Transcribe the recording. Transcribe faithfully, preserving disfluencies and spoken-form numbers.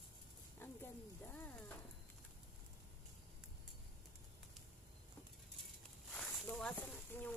Ang ganda. Bawasan natin yung